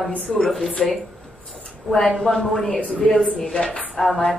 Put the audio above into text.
Primary school, obviously, when one morning it was revealed to me that I had